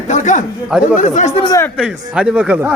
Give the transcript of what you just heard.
Tarkan. Onların Hadi bakalım. sayesinde biz ayaktayız. Hadi bakalım.